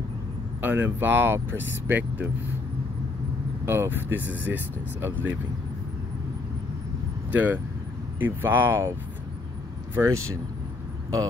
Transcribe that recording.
An evolved perspective of this existence of living. The evolved version of